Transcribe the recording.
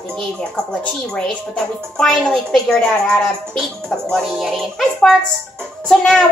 They gave me a couple of chi rage, but then we finally figured out how to beat the bloody Yeti. And hi, Sparx! So now